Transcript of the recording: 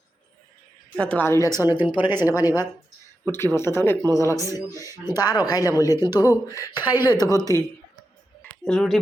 তো ভালোই লাগছে, অনেকদিন পরে খাইছে না পানি ভাত, উটকি ভর্তাটা অনেক মজা লাগছে। কিন্তু আরও খাইলাম বললে, কিন্তু খাইলে তো ক্ষতি। রুটি।